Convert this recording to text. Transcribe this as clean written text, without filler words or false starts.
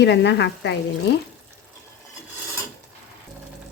ನೀರನ್ನು ಹಾಕ್ತಾ ಇದ್ದೀನಿ.